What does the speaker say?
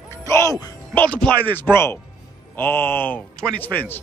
Go! Multiply this, bro. Oh, 20 spins.